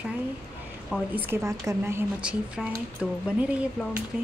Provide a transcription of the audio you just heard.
Fry और इसके बाद करना है मच्छी फ्राई। तो बने रहिए ब्लॉग में।